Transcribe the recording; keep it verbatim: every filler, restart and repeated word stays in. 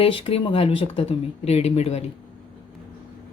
Fresh cream घालू शकता तुम्ही रेडीमेडवाली.